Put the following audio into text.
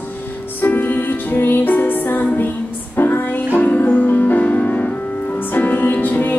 Sweet dreams of sunbeams find you. Sweet dreams.